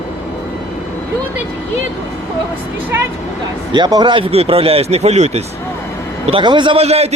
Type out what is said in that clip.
Люди їдуть, спішать кудись. Я по графіку відправляюсь, не хвилюйтесь. Ну так, а ви заважаєте.